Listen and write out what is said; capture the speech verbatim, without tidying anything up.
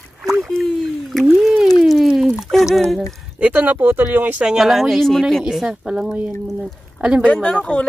Yee! Ito naputol yung isa niya. Palanguyin mo na yung eh. isa. Palanguyin mo na. Alin ba yung malaki? Ganda ng kulay.